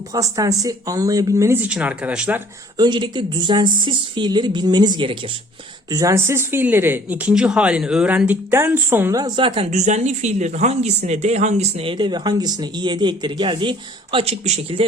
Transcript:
Past tense'i anlayabilmeniz için arkadaşlar, öncelikle düzensiz fiilleri bilmeniz gerekir. Düzensiz fiilleri ikinci halini öğrendikten sonra zaten düzenli fiillerin hangisine D, hangisine ED ve hangisine IED ekleri geldiği açık bir şekilde.